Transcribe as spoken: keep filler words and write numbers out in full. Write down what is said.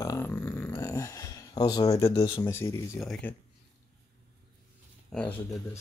Um, also, I did this with my C Ds. You like it? I also did this.